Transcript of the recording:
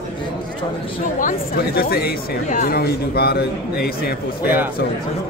Well, one sample. But it's just an A sample. Yeah. You know when you do VADA, A samples failed, so.